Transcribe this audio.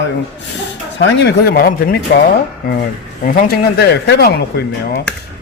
사장님이 그렇게 말하면 됩니까? 영상 찍는데 회방을 놓고 있네요.